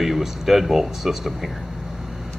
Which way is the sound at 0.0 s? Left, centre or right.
Centre.